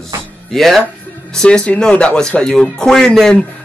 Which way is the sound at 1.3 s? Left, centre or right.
Centre.